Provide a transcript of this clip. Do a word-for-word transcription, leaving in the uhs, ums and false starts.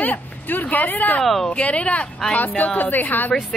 Dude, get it at, get it at Costco because they have.